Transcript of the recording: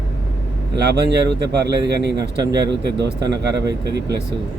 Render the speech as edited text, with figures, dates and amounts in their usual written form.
లాభం జరిగితే పర్లేదు కానీ నష్టం జరిగితే దోస్తానా ఖరాబ్ అవుతుంది. ప్లస్.